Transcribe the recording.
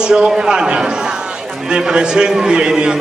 8 años de presencia y de